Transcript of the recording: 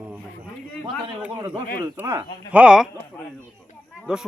হ্যাঁ। 10।